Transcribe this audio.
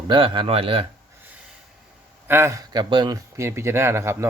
เด้อฮานอยเลย อ่ะกับเบิงพิจารณานะครับเนาะ